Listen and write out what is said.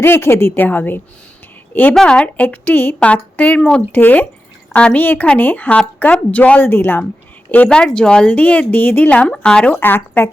রেখে দিতে হবে। এবার একটি পাত্রের মধ্যে আমি এখানে হাফ কাপ জল দিলাম। এবার জল দিয়ে দিয়ে দিলাম আরও এক প্যাকেট।